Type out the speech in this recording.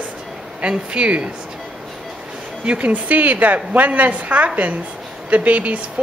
And fused. You can see that when this happens, the baby's